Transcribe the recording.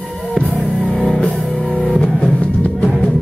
(no speech)